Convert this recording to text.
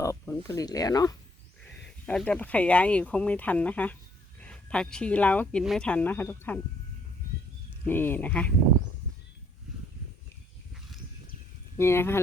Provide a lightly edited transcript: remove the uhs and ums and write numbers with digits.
ออกผลผลิตแล้วเนาะ เราจะขยายอีกคงไม่ทันนะคะ ผักชีเราก็กินไม่ทันนะคะ ทุกท่าน นี่นะคะ นี่นะคะ